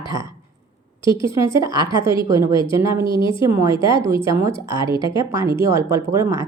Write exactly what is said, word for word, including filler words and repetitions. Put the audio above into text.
আঠা। ঠিকই শুনেছেন, আঠা তৈরি করে নেবো। এর জন্য আমি নিয়ে নিয়েছি ময়দা দুই চামচ, আর এটাকে পানি দিয়ে অল্প অল্প করে।